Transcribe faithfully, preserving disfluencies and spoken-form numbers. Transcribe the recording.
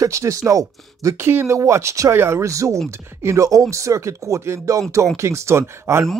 Catch this now. The keenly watched trial resumed in the Home Circuit Court in downtown Kingston on